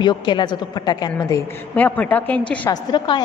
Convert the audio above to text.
उपयोग केला जातो फटाक्यांमध्ये. मग या फटाक्यांचे शास्त्र काय?